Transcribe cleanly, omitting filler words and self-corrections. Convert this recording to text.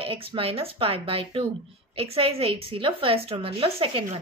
X minus pi by 2. Exercise 8Cలో first రోమన్లో second one.